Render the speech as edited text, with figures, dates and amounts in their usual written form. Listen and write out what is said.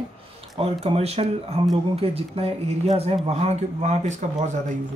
और कमर्शियल हम लोगों के जितने एरियाज़ हैं वहाँ पे इसका बहुत ज़्यादा यूज़।